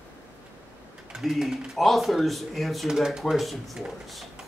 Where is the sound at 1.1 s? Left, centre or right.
Centre.